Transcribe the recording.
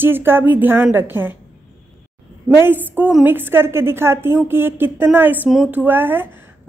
चीज़ का भी ध्यान रखें। मैं इसको मिक्स करके दिखाती हूँ कि ये कितना स्मूथ हुआ है।